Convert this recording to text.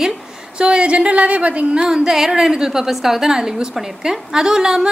So இது ஜென்ரலாகவே பார்த்தீங்கன்னா வந்து ஏரோடைனமிக்கல் பர்பஸ்க்காக தான் நான் இதில் யூஸ் பண்ணியிருக்கேன். அதுவும் இல்லாமல்.